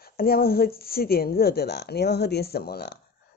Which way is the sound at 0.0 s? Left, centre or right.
Left.